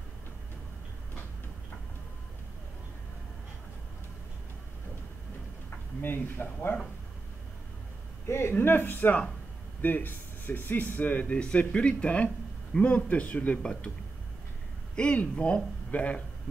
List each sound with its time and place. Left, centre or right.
5.9 s a man's voice: left
8.3 s a man's voice: left; by 13.8 s centre
15.0 s speech: centre